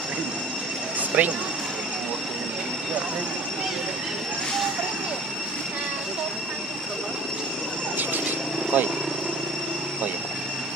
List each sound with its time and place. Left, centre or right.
1.1 s speech: right
8.7 s speech: right